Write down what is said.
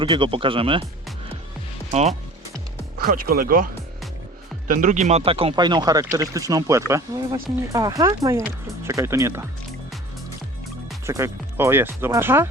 Drugiego pokażemy. O, chodź kolego. Ten drugi ma taką fajną, charakterystyczną płetwę. No ja właśnie nie. Aha, ma. Czekaj, to nie ta. Czekaj, o jest, zobacz. Aha.